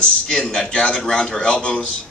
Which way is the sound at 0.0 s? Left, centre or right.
Centre.